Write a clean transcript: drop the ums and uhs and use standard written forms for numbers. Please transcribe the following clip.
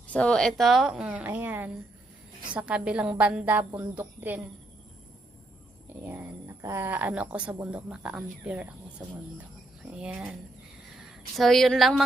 So, ito, ayan. Sa kabilang banda, bundok din. Ayan, naka, ano ako sa bundok, naka-ampere ako sa bundok. Ayan. So, yun lang.